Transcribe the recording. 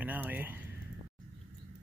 Now, eh?